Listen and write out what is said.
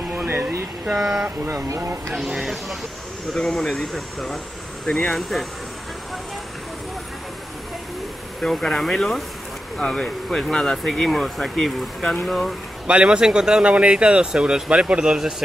Monedita, una moneda. No tengo moneditas, chaval. Tenía antes. Tengo caramelos. A ver, pues nada, seguimos aquí buscando. Vale, hemos encontrado una monedita de 2 euros, ¿vale? Por 2